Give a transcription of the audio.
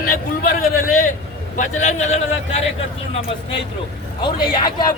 ಗುಲ್ಬರ್ಗದಲ್ಲಿ ಬಜರಂಗ ದಳದ ಕಾರ್ಯಕರ್ತರು ನಮ್ಮ ಸ್ನೇಹಿತರು, ಅವ್ರಿಗೆ ಯಾಕೆ?